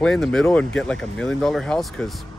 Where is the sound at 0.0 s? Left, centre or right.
Centre.